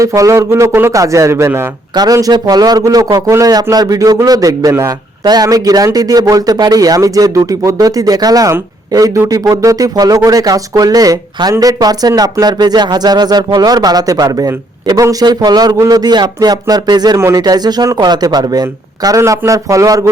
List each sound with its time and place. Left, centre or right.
0.0 s speech: right
2.3 s a man's voice: right
19.2 s a man's voice: right